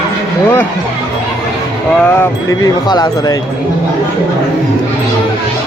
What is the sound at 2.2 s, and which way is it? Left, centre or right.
Speech, centre.